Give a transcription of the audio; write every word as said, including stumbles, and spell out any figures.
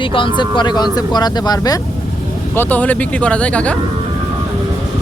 Concept করে concept করাতে পারবেন। কত হলে বিক্রি করা যায় কাকা?